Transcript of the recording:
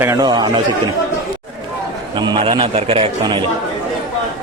ತಗೊಂಡು ಆಮೇಲೆ ಸಿಗ್ತೀನಿ. ನಮ್ಮ ಮದನ ತರಕಾರಿ ಹಾಕ್ತಾನೆ ಇಲ್ಲಿ.